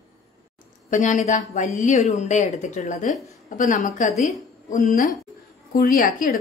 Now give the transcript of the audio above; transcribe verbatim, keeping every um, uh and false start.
അപ്പൊ ഞാനിതാ വലിയൊരു ഉണ്ട എടുത്തിട്ടുള്ളത്. അപ്പൊ നമുക്കത് ഒന്ന് കുഴിയാക്കി എടുക്കാം.